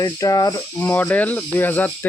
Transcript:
এটার মডেল 2023।